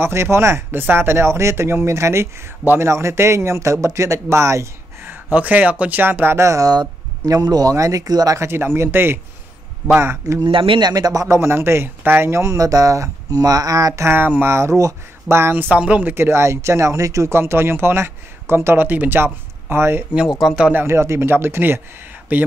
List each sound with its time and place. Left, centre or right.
0.0 s speech: right
5.0 s speech: right
6.7 s speech: right
8.4 s speech: right
10.4 s speech: right
10.9 s speech: right
14.0 s speech: right
15.7 s speech: centre
20.2 s speech: centre
20.7 s speech: right